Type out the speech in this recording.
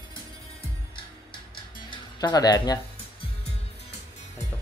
Rất là đẹp nha.